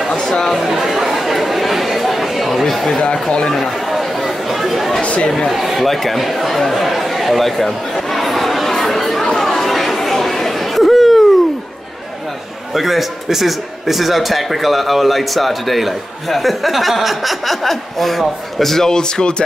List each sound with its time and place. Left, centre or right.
0.2 s speech: centre
0.6 s chatter: centre
3.0 s speech: centre
3.5 s chatter: centre
5.0 s speech: left
5.5 s chatter: centre
12.7 s a man's voice: centre; by 19.4 s left